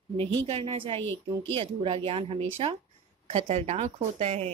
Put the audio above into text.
नहीं करना चाहिए, क्योंकि अधूरा ज्ञान हमेशा खतरनाक होता है।